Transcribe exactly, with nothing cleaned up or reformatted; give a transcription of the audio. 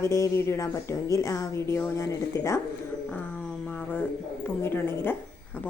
രാവിലെ വീഡിയോ ഇടാൻ പറ്റുമെങ്കിൽ ആ വീഡിയോ ഞാൻ എടുത്തിടാം, മാവ് പൊങ്ങിയിട്ടുണ്ടെങ്കിൽ. അപ്പോൾ.